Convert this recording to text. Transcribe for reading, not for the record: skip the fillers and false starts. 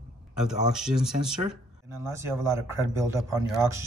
of the oxygen sensor. And unless you have a lot of crud buildup on your oxygen